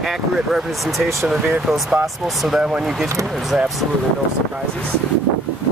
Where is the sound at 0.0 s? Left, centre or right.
Centre.